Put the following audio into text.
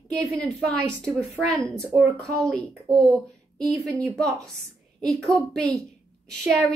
giving advice to a friend or a colleague or even your boss. It could be sharing